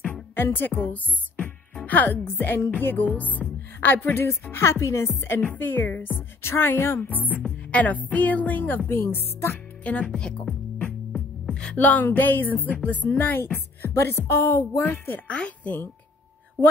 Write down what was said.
and tickles, hugs and giggles. I produce happiness and fears, triumphs, and a feeling of being stuck in a pickle. Long days and sleepless nights, but it's all worth it, I think.